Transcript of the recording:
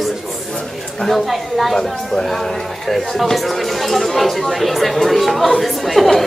No. Vale, pues que How is it going to be located? Like exactly this way?